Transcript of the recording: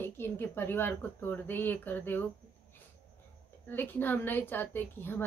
कि इनके परिवार को तोड़ दे, ये कर दे, वो, लेकिन हम नहीं चाहते कि हमारे।